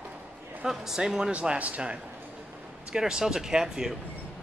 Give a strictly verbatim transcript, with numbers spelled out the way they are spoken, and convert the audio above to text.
Oh, same one as last time. Let's get ourselves a cab view.